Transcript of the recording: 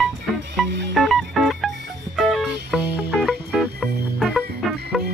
(no speech)